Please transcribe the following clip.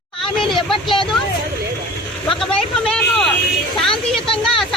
హామీలు ఇవ్వట్లేదు. ఒకవైపు మేము శాంతియుతంగా.